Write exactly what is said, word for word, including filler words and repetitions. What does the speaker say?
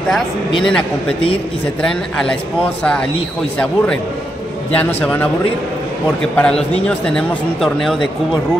Vienen a competir y se traen a la esposa, al hijo y se aburren. Ya no se van a aburrir, porque para los niños tenemos un torneo de cubos Rubik.